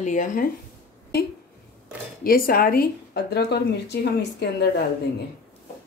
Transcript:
लिया है। ये सारी अदरक और मिर्ची हम इसके अंदर डाल देंगे।